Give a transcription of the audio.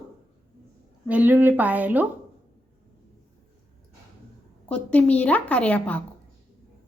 వెల్లుల్లిపాయలు, కొత్తిమీర, కరివేపాకు.